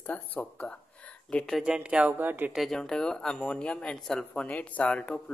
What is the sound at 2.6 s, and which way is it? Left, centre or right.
Speech, centre.